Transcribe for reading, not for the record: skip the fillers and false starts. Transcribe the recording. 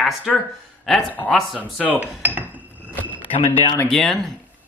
Faster? That's awesome. So coming down again.